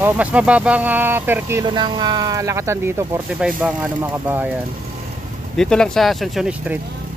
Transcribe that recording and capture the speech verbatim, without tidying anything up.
Oh, mas mababa nga per kilo ng ah, lakatan dito, forty-five ang ano mga kabayan. Dito lang sa Asuncion Street.